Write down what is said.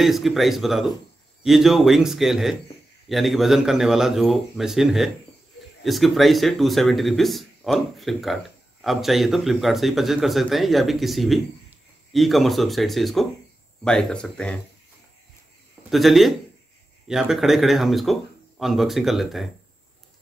इसकी प्राइस बता दूं, ये जो वेइंग स्केल है यानी कि वजन करने वाला जो मशीन है, इसकी प्राइस है 270 रुपीज़ ऑन फ्लिपकार्ट। आप चाहिए तो फ्लिपकार्ट से ही परचेज कर सकते हैं या भी किसी भी e commerce website से इसको बाय कर सकते हैं। तो चलिए यहाँ पे खड़े खड़े हम इसको अनबॉक्सिंग कर लेते हैं।